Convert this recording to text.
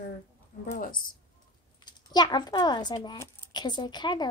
Umbrellas. Yeah, umbrellas I meant, because it kind of.